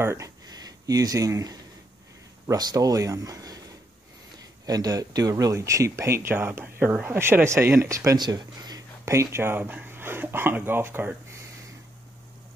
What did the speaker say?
Using Rustoleum and do a really cheap paint job, or should I say inexpensive paint job on a golf cart.